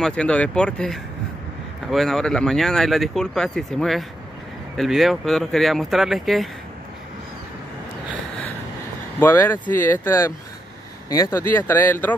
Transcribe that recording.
Haciendo deporte a buena hora de la mañana. Y las disculpas si se mueve el video, pero solo quería mostrarles que voy a ver si en estos días trae el dron.